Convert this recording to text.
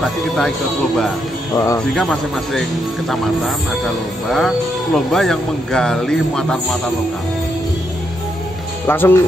Tadi kita ikut lomba, sehingga masing-masing kecamatan ada lomba, lomba yang menggali muatan-muatan lokal. Langsung.